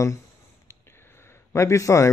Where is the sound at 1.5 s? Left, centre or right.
Left.